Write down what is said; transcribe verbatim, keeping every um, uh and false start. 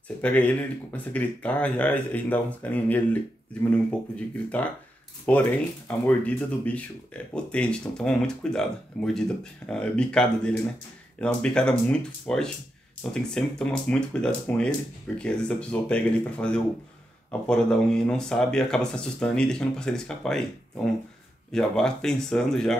Você pega ele, ele começa a gritar já, a gente dá uns carinhos nele, ele diminui um pouco de gritar. Porém, a mordida do bicho é potente, então toma muito cuidado. A mordida, a bicada dele, né? É uma bicada muito forte, então tem que sempre tomar muito cuidado com ele, porque às vezes a pessoa pega ali pra fazer o, a poda da unha e não sabe, e acaba se assustando e deixando o passarinho escapar aí. Então já vá pensando já.